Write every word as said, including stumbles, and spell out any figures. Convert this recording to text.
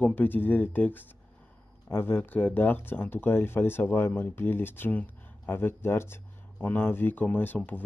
On peut utiliser les textes avec Dart. En tout cas, il fallait savoir manipuler les strings avec Dart. On a vu comment est-ce qu'on pouvait.